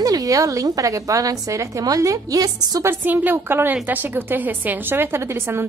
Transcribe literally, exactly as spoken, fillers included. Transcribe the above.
Del video el link para que puedan acceder a este molde y es súper simple buscarlo en el talle que ustedes deseen. Yo voy a estar utilizando un